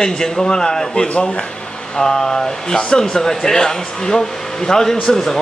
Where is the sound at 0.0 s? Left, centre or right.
Centre.